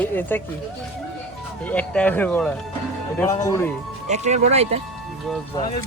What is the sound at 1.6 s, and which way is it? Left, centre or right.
Speech, centre.